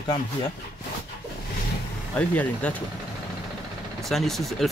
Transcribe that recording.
Come here. Are you hearing that one? It's an Isuzu.